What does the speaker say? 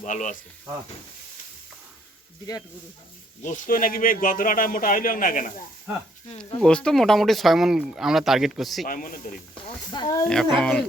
ভালো আছে। বিরাট গরু। গোস্ত নাকি বে গতরাটা মোটা হইলেও না কেন? গোস্ত মোটামুটি 6 মণ আমরা টার্গেট করছি। 6 মনে ধরি। এখন।